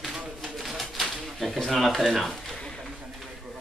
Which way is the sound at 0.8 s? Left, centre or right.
Centre.